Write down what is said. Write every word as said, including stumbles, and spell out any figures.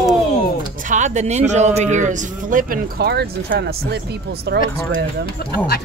Todd the Ninja over here is flipping cards and trying to slit people's throats with them.